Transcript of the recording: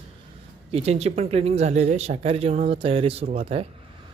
किचनची पण क्लिनिंग झालेली आहे. शाकाहारी जेवणाला तयारी सुरुवात आहे.